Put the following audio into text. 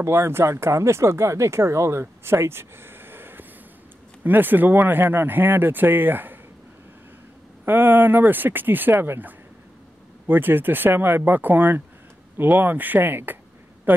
RebelArms.com. This little guy, they carry all their sights. And this is the one I had on hand. It's a number 67, which is the semi-buckhorn long shank. Now